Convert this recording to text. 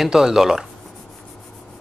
Del dolor.